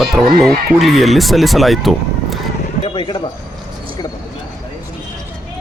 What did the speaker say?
ಪತ್ರವನ್ನು ಕೂಡ್ಲಿಗಿಯಲ್ಲಿ ಸಲ್ಲಿಸಲಾಯಿತು. ಈ ಕಡೆ ಬಾ, ಈ ಕಡೆ ಬಾ.